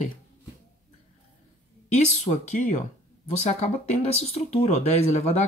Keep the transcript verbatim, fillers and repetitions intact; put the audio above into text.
Isso aqui, ó, você acaba tendo essa estrutura, ó, dez elevado a